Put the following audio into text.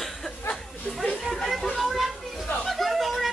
We're going.